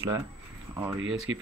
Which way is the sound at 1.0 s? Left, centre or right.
Right.